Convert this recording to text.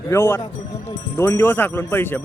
व्यवहार 2 दिवस हाकलून पैसे.